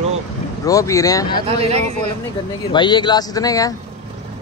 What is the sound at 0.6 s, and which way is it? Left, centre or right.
Speech, centre.